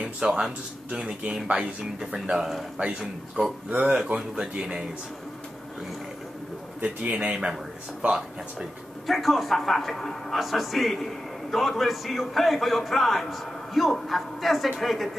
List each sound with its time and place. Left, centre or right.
0.0 s speech: centre
2.0 s a man's voice: centre
3.7 s a man's voice: right
4.1 s a man's voice: centre
6.8 s a man's voice: right
9.0 s a man's voice: centre